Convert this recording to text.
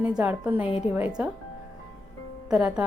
आणि जाड पण नाही ठेवायचं. तर आता.